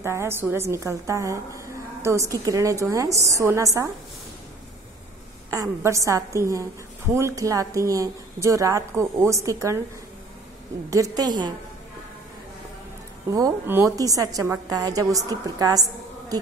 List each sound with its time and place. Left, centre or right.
0.0 s a woman's voice: centre
5.5 s a woman's voice: centre
10.9 s a woman's voice: centre
13.3 s a woman's voice: centre